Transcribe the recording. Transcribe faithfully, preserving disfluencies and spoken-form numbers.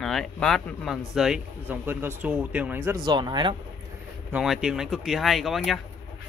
Đấy, bát bằng giấy, dòng cân cao su, tiếng đánh rất giòn hay lắm. Dòng này tiếng đánh cực kỳ hay các bác nhá.